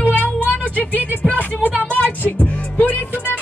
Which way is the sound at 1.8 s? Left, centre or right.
Left.